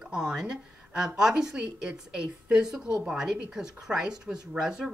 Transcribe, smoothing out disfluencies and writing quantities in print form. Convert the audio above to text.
On. Obviously, it's a physical body because Christ was resurrected.